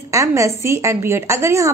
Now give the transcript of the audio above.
MSc and B.Ed। अगर यहाँ